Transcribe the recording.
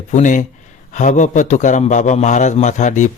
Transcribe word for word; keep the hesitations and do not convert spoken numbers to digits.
Pune, हबप Tukaram Baba Maharaj Mathadi.